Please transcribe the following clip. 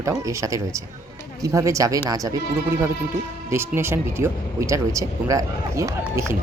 এর সাথে রয়েছে। কিভাবে যাবে না যাবে পুরোপুরিভাবে কিন্তু ডেস্টিনেশন ভিডিও ওইটা রয়েছে, তোমরা গিয়ে দেখে নিও।